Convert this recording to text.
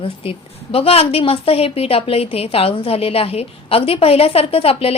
व्यवस्थित. बघा, अगदी मस्त हे पीठ आपलं इथे चाळून झालेलं आहे. अगदी पहिल्यासारखंच आपल्याला.